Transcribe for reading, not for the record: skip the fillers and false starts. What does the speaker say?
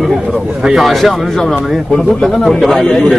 بتاع اشعه ملوش دعوه بالعمليات. كله لا، كله تبع الأجور.